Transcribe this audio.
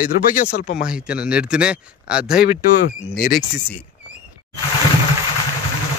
ಇದ್ರ ಬಗ್ಗೆ ಸ್ವಲ್ಪ ಮಾಹಿತಿಯನ್ನು ನೀಡ್ತೀನಿ, ದಯವಿಟ್ಟು ನಿರೀಕ್ಷಿಸಿ.